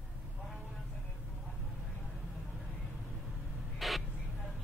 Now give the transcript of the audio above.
Parang walang sagot kung ano.